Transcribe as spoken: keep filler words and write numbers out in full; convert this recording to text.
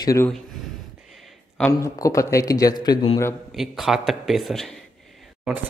शुरू हुई। हम सबको पता है कि जसप्रीत बुमराह एक घातक पेसर है और।